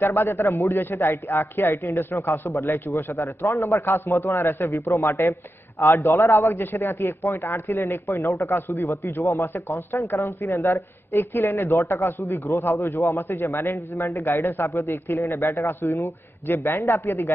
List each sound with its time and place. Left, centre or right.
0.0 s a man's voice: left
0.6 s speech: left
0.9 s a man's voice: left
4.2 s speech: left
4.6 s a man's voice: left
5.8 s a man's voice: left